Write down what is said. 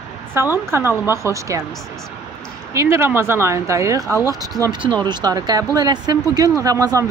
Salam, kanalıma xoş gəlmisiniz. İndi Ramazan ayındayıq. Allah tutulan bütün orucları qəbul eləsin. Bugün Ramazan.